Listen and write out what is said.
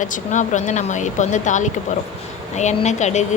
அரைச்சிக்கணும். அப்புறம் வந்து நம்ம இப்போ வந்து தாளிக்க போகிறோம். எண்ணெய், கடுகு.